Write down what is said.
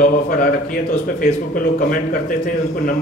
Job offer आ रखी है, तो उस पर फेसबुक पर लोग कमेंट करते थे, उनको नंबर।